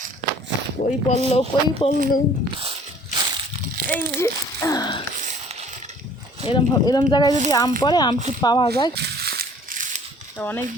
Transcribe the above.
কই পড়লো, কই পড়লো? এই যে এরম এরম জায়গায় যদি আম পড়ে, আম কি পাওয়া যায়? তা অনেক।